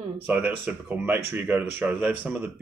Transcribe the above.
So that was super cool. Make sure you go to the shows. They have some of the